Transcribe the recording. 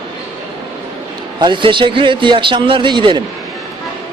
Hadi teşekkür et. İyi akşamlar de gidelim.